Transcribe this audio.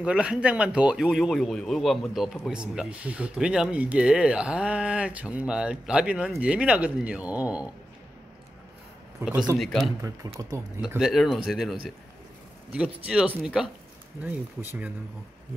거를 한 장만 더 요거 한번 더 펴보겠습니다. 이것도 왜냐하면 이게 정말 나비는 예민하거든요. 볼 어떻습니까? 볼 것도 없네. 이거. 내려놓으세요, 내려놓으세요. 이것도 찢었습니까? 네, 이거 보시면은 뭐.